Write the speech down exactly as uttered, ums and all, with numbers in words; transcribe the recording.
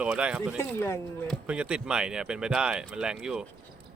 โลได้ครับตัวนี้ แรงเลย เพิ่งจะติดใหม่เนี่ยเป็นไปได้มันแรงอยู่